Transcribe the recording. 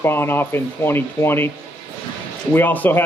Bonoff in 2020. We also had